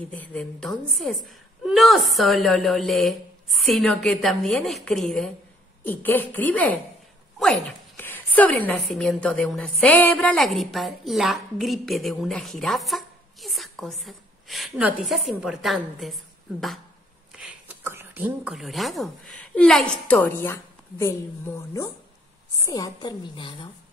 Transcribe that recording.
Y desde entonces no solo lo lee, sino que también escribe. ¿Y qué escribe? Bueno, sobre el nacimiento de una cebra, la gripe de una jirafa y esas cosas. Noticias importantes, va. Y colorín colorado, la historia del mono se ha terminado.